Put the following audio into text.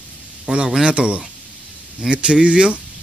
Hola, buenas a todos. En este vídeo